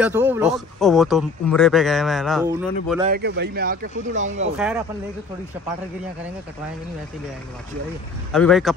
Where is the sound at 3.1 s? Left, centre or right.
Right.